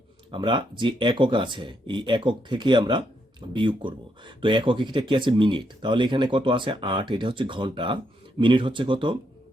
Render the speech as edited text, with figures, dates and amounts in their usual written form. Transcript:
আমরা যে একক আছে এই একক থেকে আমরা বিয়োগ করব। তো একক এটা কি আছে? মিনিট। তাহলে এখানে কত আছে? 8, এটা হচ্ছে ঘন্টা, মিনিট হচ্ছে কত?